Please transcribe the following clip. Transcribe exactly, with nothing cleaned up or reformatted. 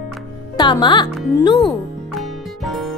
Tama, nu.